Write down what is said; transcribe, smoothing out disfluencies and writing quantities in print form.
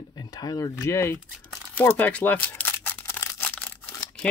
And Tyler J. 4 packs left.